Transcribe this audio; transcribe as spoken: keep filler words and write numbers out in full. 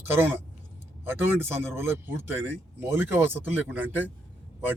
Corona. అటువంటి సందర్భంలో పూర్తయినాయి. మౌలిక వసతులు లేకుండా, అంటే.